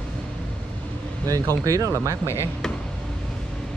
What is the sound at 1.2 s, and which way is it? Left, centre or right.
Speech, right.